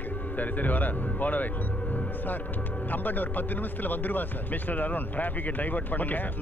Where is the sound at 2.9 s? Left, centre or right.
Left.